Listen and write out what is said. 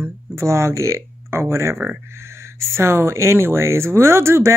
vlog it or whatever. So anyways, we'll do better.